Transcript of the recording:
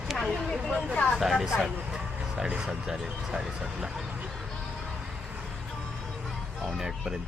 7:30, 7:30 झाले. 7:30ला, 7:45पर्यंत.